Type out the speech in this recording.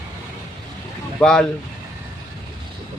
Bal.